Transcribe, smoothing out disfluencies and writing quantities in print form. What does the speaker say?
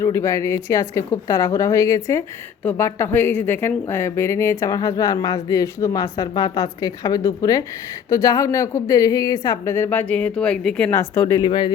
রুটি বানিয়েছি আজকে, খুব তাড়াহুড়া হয়ে গেছে। তো ভাতটা হয়ে গেছে দেখেন, বেড়ে নিয়েছে আমার হাজব্যান্ড, আর মাছ দিয়ে শুধু মাছ আর ভাত আজকে খাবে দুপুরে। তো যা হোক না, খুব দেরি হয়ে গেছে আপনাদের বা যেহেতু একদিকে নাস্তাও ডেলিভারি।